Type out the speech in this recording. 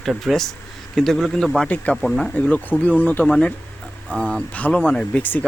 একটা ড্রেস, কিন্তু এগুলো কিন্তু বাটিক কাপড় না, এগুলো খুবই উন্নত মানের, ভালো মানের বেক্সি।